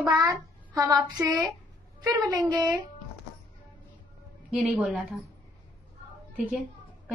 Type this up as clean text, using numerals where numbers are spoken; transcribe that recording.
बाद हम आपसे फिर मिलेंगे। ये नहीं बोलना था, ठीक है।